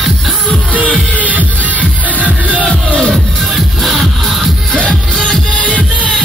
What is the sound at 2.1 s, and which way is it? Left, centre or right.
Music, right.